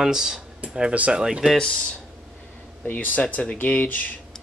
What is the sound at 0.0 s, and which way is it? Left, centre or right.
Speech, centre.